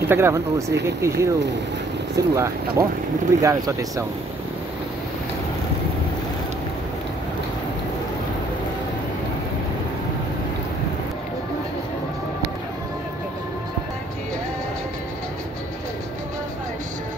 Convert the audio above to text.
Quem tá gravando pra você aqui é que gira o celular, tá bom? Muito obrigado pela sua atenção.